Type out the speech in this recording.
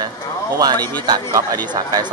เมื่อวานนี้พี่ตัดก๊อฟอดิศักดิ์ไกร